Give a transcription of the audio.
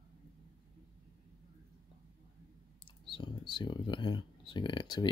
So let's see what we've got here. So you got the activity.